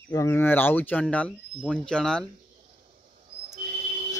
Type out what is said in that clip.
এবং রাহু চণ্ডাল, বনচাঁড়াল।